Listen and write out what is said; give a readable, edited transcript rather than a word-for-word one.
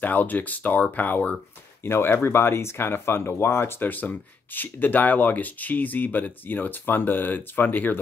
Nostalgic star power. You know, everybody's kind of fun to watch. The dialogue is cheesy, but it's, you know, it's fun to hear the